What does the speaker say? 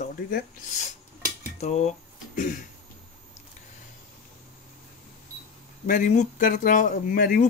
हूँ, ठीक है। तो मैं रिमूव